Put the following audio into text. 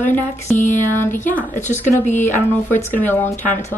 Next. And yeah, it's just gonna be, I don't know if it's gonna be a long time until